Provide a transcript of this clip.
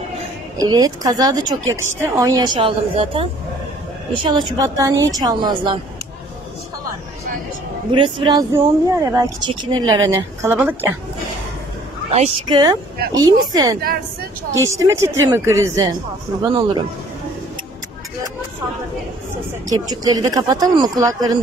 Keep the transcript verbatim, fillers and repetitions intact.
Evet, kaza da çok yakıştı. on yaş aldım zaten. İnşallah şu battaniyeyi çalmazlar. Burası biraz yoğun bir yer ya, belki çekinirler hani. Kalabalık ya. Aşkım, iyi misin? Geçti mi titreme krizin? Kurban olurum. Kepçükleri de kapatalım mı? Kulaklarında.